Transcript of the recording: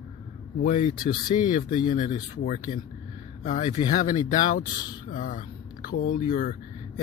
Way to see if the unit is working. If you have any doubts, call your